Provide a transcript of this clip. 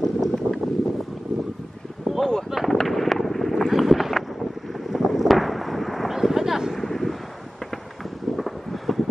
قوة.